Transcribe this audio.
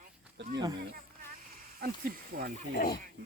Tất nhiên là. Ăn 10 ກວ່ານາທີ.